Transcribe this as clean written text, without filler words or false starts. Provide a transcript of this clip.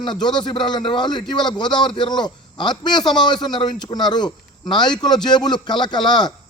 జోద శిబిరాల నిర్వాహకులు ఇటీవల గోదావరి తీరంలో ఆత్మీయ సమావేశం నిర్వహించుకున్నారు. నాయకుల జేబులు కలకల.